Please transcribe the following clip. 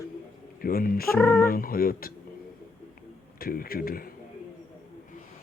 Yani Müslümanların hayat tehlikede.